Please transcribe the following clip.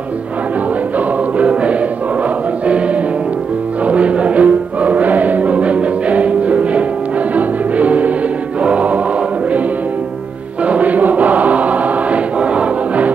Cardinal and gold will raise for all to see. So with a hip hooray, we'll win this game to get another victory. So we will fight for our land.